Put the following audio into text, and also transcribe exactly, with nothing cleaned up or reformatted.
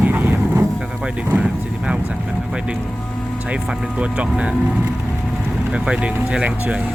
ที่ดีครับก็ค่อยๆดึงมา สี่สิบห้า องศาแบบค่อยๆดึง ใช้ฟันเป็นตัวเจาะนะ ค่อยๆดึงใช้แรงเฉื่อย